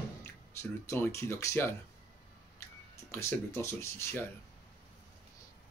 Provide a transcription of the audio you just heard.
C'est le temps équinoxial qui précède le temps solsticial.